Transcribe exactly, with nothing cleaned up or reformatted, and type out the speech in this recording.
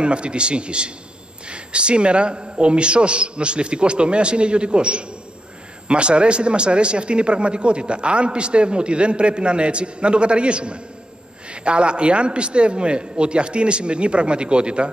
Αυτή τη σύγχυση. Σήμερα ο μισός νοσηλευτικός τομέας είναι ιδιωτικός. Μας αρέσει ή δεν μας αρέσει, αυτή είναι η πραγματικότητα. Αν πιστεύουμε ότι δεν πρέπει να είναι έτσι, να το καταργήσουμε. Αλλά εάν πιστεύουμε ότι αυτή είναι η σημερινή πραγματικότητα,